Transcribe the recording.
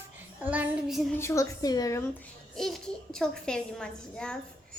Aralarında birini çok seviyorum. İlk çok sevdiğim açacağız.